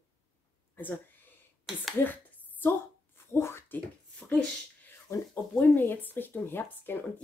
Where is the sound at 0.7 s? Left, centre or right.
Left.